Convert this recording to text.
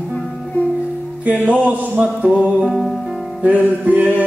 Que los mató el tiempo.